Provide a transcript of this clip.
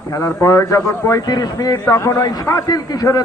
খেলার পর যখন 35 মিনিট তখন ওই শাকিল কিশোরের।